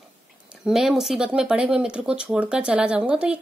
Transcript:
मैं मुसीबत में पड़े हुए मित्र को छोड़कर चला जाऊंगा तो ये